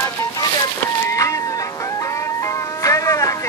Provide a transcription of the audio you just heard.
I can get that pussy easily. Say that I can.